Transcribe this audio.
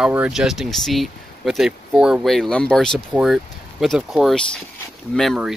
Power adjusting seat with a four-way lumbar support with, of course, memory.